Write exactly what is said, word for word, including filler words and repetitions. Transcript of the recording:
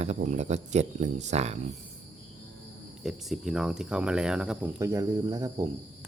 นะครับผมแล้วก็เจ็ดหนึ่งสาม FC พี่น้องที่เข้ามาแล้วนะครับผมก็อย่าลืมนะครับผม